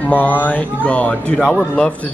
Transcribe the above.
My God, dude, I would love to